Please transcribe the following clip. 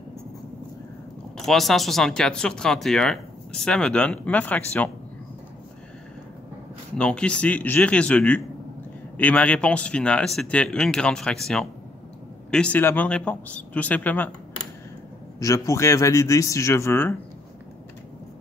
364 sur 31, ça me donne ma fraction. Donc ici, j'ai résolu et ma réponse finale, c'était une grande fraction. Et c'est la bonne réponse, tout simplement. Je pourrais valider si je veux.